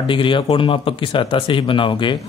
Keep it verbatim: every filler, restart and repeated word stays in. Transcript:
Degree का कोण मापक की सहायता से ही बनाओगे।